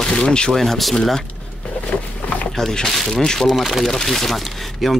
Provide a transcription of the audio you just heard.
الونش وينها؟ بسم الله. هذه شنطة الونش والله ما تغيرت من زمان. يوم.